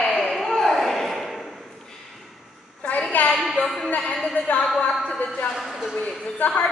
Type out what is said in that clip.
Try it again. Go from the end of the dog walk to the jump to the weaves. It's a hard